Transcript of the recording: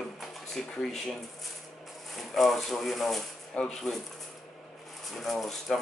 Secretion. It also, you know, helps with, you know, stomach.